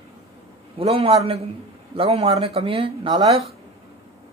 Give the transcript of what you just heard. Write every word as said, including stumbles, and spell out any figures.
गुलाम मारने को लगाओ मारने कमी है नालायक।